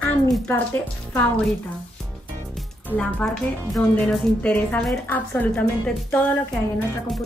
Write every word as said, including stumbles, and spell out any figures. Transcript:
A mi parte favorita, la parte donde nos interesa ver absolutamente todo lo que hay en nuestra computadora.